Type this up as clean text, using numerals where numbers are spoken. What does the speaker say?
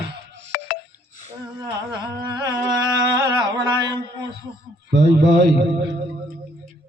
રાવણા એમ પૂછું. ભાઈ ભાઈ.